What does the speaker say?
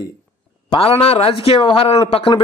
పాలనా రాజకీయ వ్యవహారాలను పక్కన.